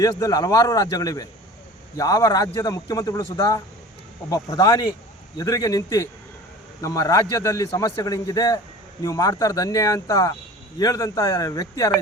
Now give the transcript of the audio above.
ದೇಶದಲ್ಲಿ ಹಲವಾರು ರಾಜ್ಯಗಳಿವೆ. ಯಾವ ರಾಜ್ಯದ ಮುಖ್ಯಮಂತ್ರಿಗಳು ಸುಧಾ ಒಬ್ಬ ಪ್ರಧಾನಿ ಎದುರಿಗೆ ನಿಂತು ನಮ್ಮ ರಾಜ್ಯದಲ್ಲಿ ಸಮಸ್ಯೆಗಳು ಹಿಂಗಿದೆ, ನೀವು ಮಾಡ್ತಾ ಇರೋದು ಅನ್ಯಾಯ ಅಂತ ಹೇಳ್ದಂಥ ವ್ಯಕ್ತಿ ಯಾರು?